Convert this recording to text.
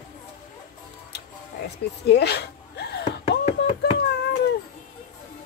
I spit, yeah. Oh my God.